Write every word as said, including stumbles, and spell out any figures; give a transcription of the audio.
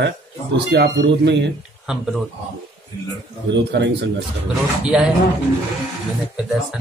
है तो इसके आप विरोध में ही हैं? हम विरोध विरोध करेंगे, संघर्ष करेंगे। विरोध किया है मैंने प्रदर्शन।